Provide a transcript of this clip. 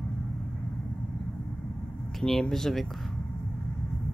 Canadian Pacific.